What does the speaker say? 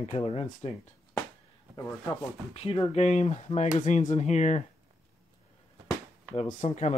Killer Instinct. There were a couple of computer game magazines in here. There was some kind